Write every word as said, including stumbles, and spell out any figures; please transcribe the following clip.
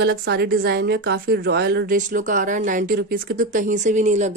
अलग सारे डिजाइन में काफी रॉयल और रिच लुक आ रहा है। नाइन्टी रुपीज के तो कहीं से भी नहीं लग।